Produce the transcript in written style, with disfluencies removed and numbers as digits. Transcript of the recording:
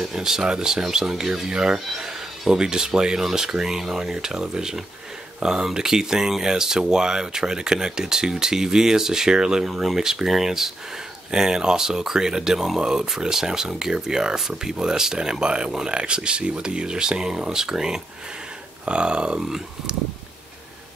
Inside the Samsung GearVR will be displayed on the screen on your television. The key thing as to why I try to connect it to TV is to share a living room experience and also create a demo mode for the Samsung Gear VR for people that's standing by and want to actually see what the user's seeing on screen.